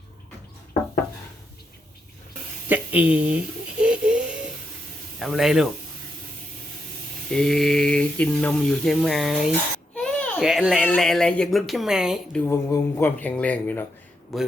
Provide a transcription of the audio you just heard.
จะเอ ทำอะไรลูก เอ กินนมอยู่ใช่ไหม แกะอะไรอะไรอะไรอยากลุกใช่ไหม ดูวงความแข็งแรงพี่น้องเบิ่ง